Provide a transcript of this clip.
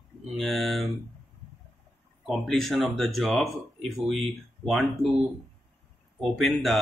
completion of the job, if we want to open the